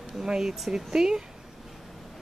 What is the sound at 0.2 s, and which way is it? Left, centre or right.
Speech, centre.